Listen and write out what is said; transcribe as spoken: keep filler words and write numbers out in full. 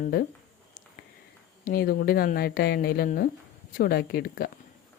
ഇനി ഇതും കൂടി നന്നായിട്ട് ആ എണ്ണയിലൊന്ന് ചൂടാക്കിയെടുക്കുക.